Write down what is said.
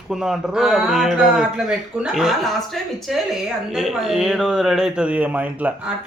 పెట్టుకుందాం అంటారు. అప్పుడు అట్లా పెట్టుకున్నా లాస్ట్ టైం ఇచ్చేయలే అందరు. ఏడోది రెడీ అవుతుంది మా ఇంట్లో. అట్లా.